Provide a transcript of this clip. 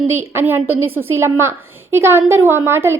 అని అంటుంది సుశీలమ్మ. ఇక అందరూ ఆ మాటలు.